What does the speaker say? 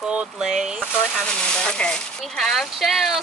Gold lace. That's all I have in my bag. Okay. We have shells.